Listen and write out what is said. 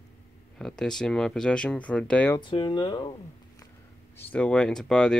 Had this in my possession for a day or two now. Still waiting to buy the